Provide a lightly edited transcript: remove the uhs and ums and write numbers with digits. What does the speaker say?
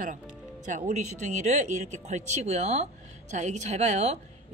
자, 오리 주둥이를 이렇게 걸치고요. 자, 여기 잘 봐요.